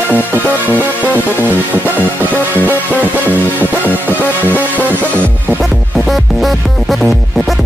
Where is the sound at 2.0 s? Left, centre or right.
Right.